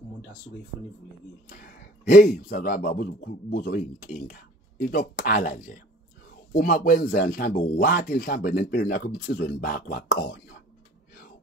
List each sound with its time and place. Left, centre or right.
1.5 s a man's voice: left